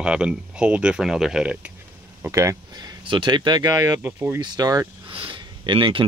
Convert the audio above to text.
Have a whole different other headache. Okay, so tape that guy up before you start, and then